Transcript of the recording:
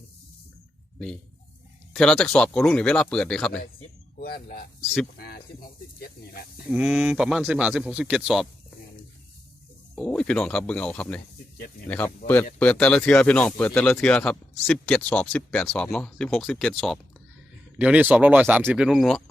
นี่เทละจักสอบก็ลุงนี่เวลาเปิดเลยครับเนี่ย 10กว่าละ 10 5 16 17นี่แหละ ประมาณ15 16 17สอบ โอ้ยพี่น้องครับเบิ่งเอาครับนี่ 17นี่ นะครับเปิดแต่ละเทือพี่น้องเปิดแต่ละเทือครับ17สอบ18สอบเนาะ16 17สอบ เดี๋ยวนี้สอบละ130เลยนุ่นเนาะ